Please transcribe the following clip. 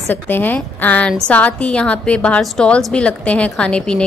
सकते हैं। एंड साथ ही यहाँ पे बाहर स्टॉल्स भी लगते हैं खाने पीने।